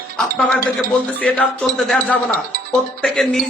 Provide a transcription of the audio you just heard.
আপনাদেরকে বলতেছি, এটা চলতে দেওয়া যাবে না। প্রত্যেকে নিজ।